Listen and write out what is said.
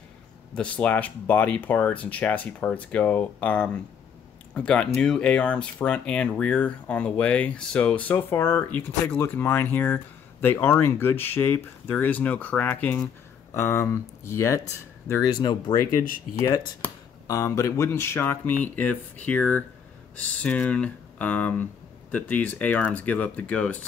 The slash body parts and chassis parts go. I've got new A-arms front and rear on the way. So far, you can take a look at mine here. They are in good shape. There is no cracking yet. There is no breakage yet. But it wouldn't shock me if here soon that these A-arms give up the ghost.